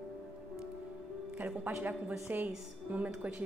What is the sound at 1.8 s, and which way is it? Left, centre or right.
A woman's voice, right.